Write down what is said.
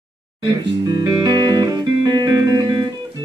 (no speech)